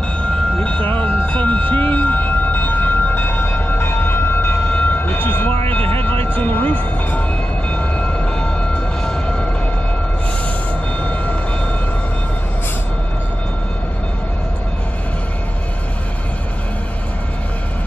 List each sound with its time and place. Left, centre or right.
0.2 s train: centre
0.8 s siren: left
7.7 s train: left
11.0 s train: left